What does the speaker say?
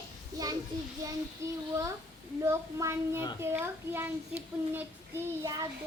यांची जयंती व लोकमान्य टिळक यांची पुण्यतिथी या.